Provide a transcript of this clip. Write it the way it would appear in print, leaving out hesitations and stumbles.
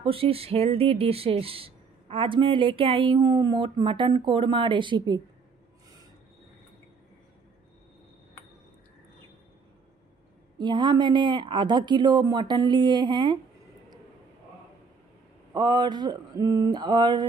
कोशिश healthy dishes. आज मैं लेके आई हूँ मटन कोरमा रेसिपी। यहाँ मैंने आधा किलो मटन लिए हैं और।